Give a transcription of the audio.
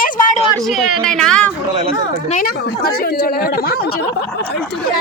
ಮಾಡು Hershey, Naina Naina, Hershey, ಒಂಚೂರು ನೋಡಮ್ಮ, ಒಂಚೂರು.